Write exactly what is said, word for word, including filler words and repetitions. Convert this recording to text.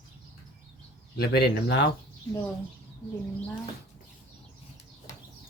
แล้วไปเล่นน้ำเล้า โดยลินเล่า